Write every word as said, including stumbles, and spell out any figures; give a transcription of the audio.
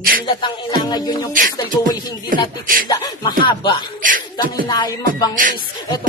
Nila tang ina ngayon yung freestyle ko ay hindi natitila. Mahaba, tangina ay mabangis. Eto.